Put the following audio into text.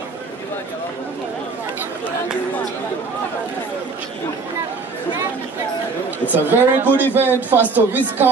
It's a very good event, first of its kind.